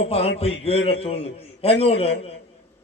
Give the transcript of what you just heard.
પહાડ પૈ ગયો રસ્તો એનો.